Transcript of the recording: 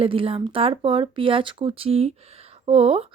দিলাম। তারপর পেঁয়াজ কুচি ও।